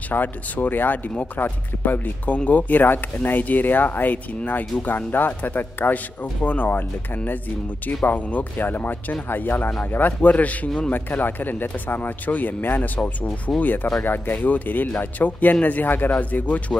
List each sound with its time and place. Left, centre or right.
0.1 s speech: left
7.8 s speech: left
10.9 s speech: left